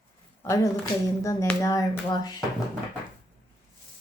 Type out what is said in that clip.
Aralık ayında neler var?